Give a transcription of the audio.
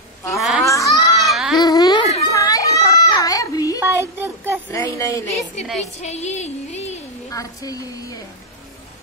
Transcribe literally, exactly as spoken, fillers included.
हाँ। नहीं नहीं नहीं इसके पीछे ये ये ये। अच्छा ये ये।